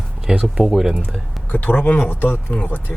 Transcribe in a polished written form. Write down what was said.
계속 보고 이랬는데. 그 돌아보면 어떤 것 같아요?